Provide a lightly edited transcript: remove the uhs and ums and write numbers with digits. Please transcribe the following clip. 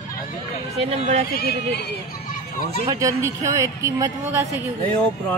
ये नंबर ऐसे क्यों लिख दिए? कौन सी? पर जो लिखे हुए कीमत वो कैसे क्यों? नहीं, वो पुरानी।